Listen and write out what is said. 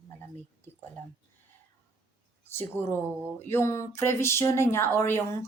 Malamig, di ko alam. Siguro, yung prevision na niya or yung